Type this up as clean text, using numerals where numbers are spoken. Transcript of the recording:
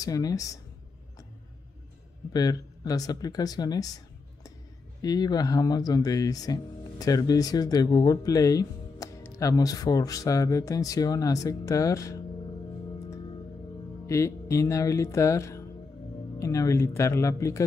Ver las aplicaciones y bajamos donde dice servicios de Google Play, damos forzar detención, aceptar y inhabilitar la aplicación.